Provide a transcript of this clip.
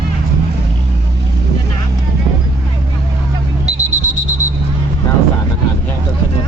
ข้าวสารอาหารแห้งก็ขึ้นมา